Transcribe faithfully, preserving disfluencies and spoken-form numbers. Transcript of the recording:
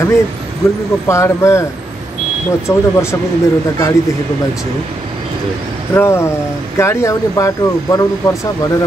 हामी गुल्मीको पहाडमा म चौध वर्षको उमेर हुँदा गाडी देखेको मान्छे हो र गाडी आउने बाटो बनाउनु पर्छ भनेर।